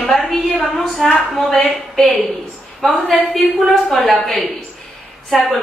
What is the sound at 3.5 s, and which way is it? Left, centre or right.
Speech, centre.